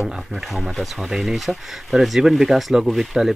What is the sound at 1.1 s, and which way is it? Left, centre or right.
Speech, centre.